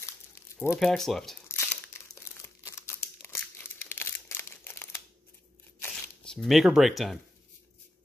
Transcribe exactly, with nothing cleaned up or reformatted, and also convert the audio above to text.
Four packs left. It's make or break time.